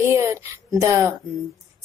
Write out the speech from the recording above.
Here the